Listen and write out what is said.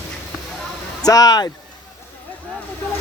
4।